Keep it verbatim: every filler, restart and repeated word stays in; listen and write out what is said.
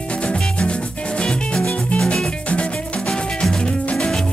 (no speech)